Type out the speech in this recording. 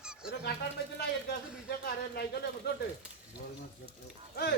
এটা গাটার মধ্যে লাই এক গাছে বিজা কারে লাই গেলে দোটে।